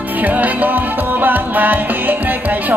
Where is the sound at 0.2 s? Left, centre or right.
Right.